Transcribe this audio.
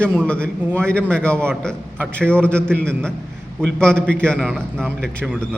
ആവശ്യമുള്ളതിൽ 3000 megawatt അക്ഷയോർജത്തിൽ നിന്ന് ഉൽപ്പാദിപ്പിക്കാനാണ് നാം ലക്ഷ്യമിടുന്നത്.